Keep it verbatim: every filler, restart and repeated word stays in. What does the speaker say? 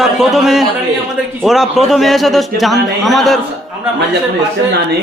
প্রথমে ওরা প্রথমে এসে তো জান আমাদের আমরা মানুষের পাশে।